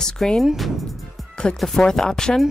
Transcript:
Screen, click the fourth option.